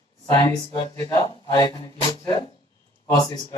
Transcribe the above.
Sine square theta, আর এখানে কি হচ্ছে? Cos square.